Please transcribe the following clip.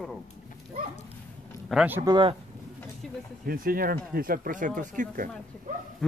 Раньше была пенсионерам 50% скидка.